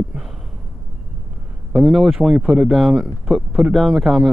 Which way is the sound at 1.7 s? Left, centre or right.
Centre.